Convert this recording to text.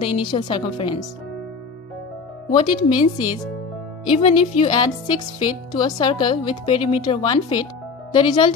the initial circumference. What it means is, even if you add 6 feet to a circle with perimeter 1 feet, the result